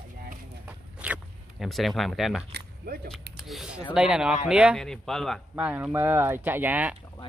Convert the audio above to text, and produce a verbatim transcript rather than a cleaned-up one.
ខ្ញុំស្រេមខ្លាំងមែនតើបាទ សួស្តីអ្នកទាំងអស់គ្នា នេះប្រាំពីរបាទ បាទមើលចក្រយា។